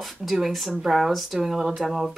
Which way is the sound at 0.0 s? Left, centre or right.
Centre.